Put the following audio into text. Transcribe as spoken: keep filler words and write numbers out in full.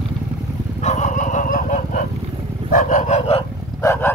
(no speech)